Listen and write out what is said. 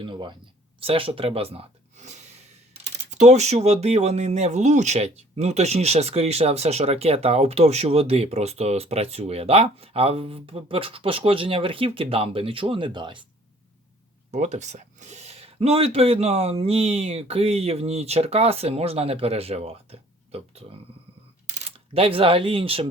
Руйнування. Все, що треба знати. В товщу води вони не влучать, ну, точніше, скоріше за все, що ракета об товщу води просто спрацює, да? А пошкодження верхівки дамби нічого не дасть. От і все. Ну, відповідно, ні Київ, ні Черкаси можна не переживати. Тобто, да й взагалі іншим.